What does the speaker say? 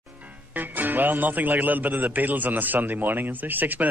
Well, nothing like a little bit of the Beatles on a Sunday morning, is there? 6 minutes.